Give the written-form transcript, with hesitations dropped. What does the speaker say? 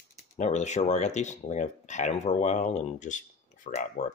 Not really sure where I got these. I think I've had them for a while and just forgot where I